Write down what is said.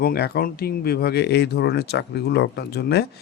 এবং অ্যাকাউন্টিং বিভাগে এই ধরনের চাকরিগুলো আপনার জন্য।